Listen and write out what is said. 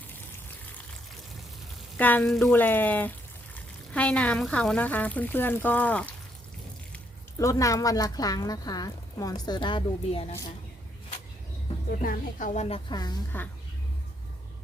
การดูแล ให้น้ำเขานะคะ เพื่อนๆก็ รดน้ำวันละครั้งนะคะมอนสเตอร่าดูเบียนะคะ รดน้ำให้เขาวันละครั้งค่ะ